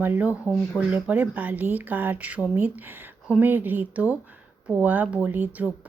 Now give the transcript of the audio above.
Home করলে পরে বালি, কাঠ সমেত হোমের ঘৃত, পোয়া, বলি দ্রব্য।